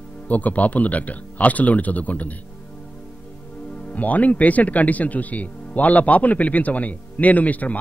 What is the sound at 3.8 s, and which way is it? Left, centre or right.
Speech, left.